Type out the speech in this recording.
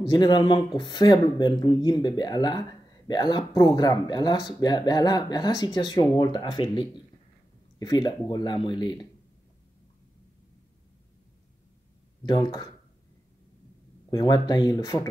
Généralement ko faible ɓen tun, yimɓe ɓe alaa programme, ɓe alaa situation wolta affaire leƴƴi e fii ɗaɓɓugol laamu e leydi. Donc, ko en wattan yille foto.